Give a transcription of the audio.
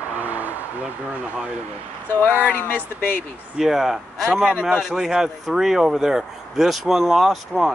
During the height of it. So I already missed the babies. Yeah, some of them actually had three over there. This one lost one.